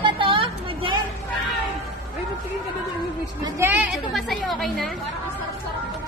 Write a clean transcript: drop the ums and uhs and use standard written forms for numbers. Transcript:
Ba to? Maje? Maje, ito ba sa'yo okay na?